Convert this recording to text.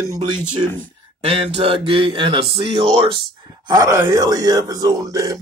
Bleaching, anti-gay, and a seahorse? How the hell he have his own damn